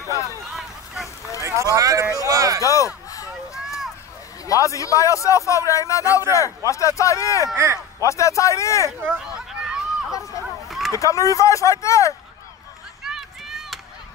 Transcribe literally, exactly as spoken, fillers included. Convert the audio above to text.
Let's go. Mozzie, you by yourself over there. Ain't nothing over there. Watch that tight end. Watch that tight end. Here come the reverse right there.